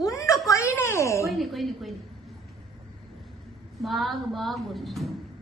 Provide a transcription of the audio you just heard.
ఉండు, కొయ్యని. కొయ్యని కొయ్యని కొయ్యని, బాగా బాగా.